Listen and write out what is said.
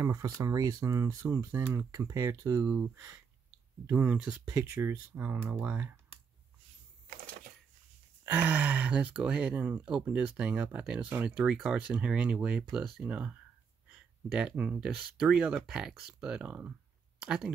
Camera for some reason zooms in compared to doing just pictures. I don't know why. Let's go ahead and open this thing up. I think there's only 3 cards in here anyway, plus, you know, that, and there's 3 other packs, but I think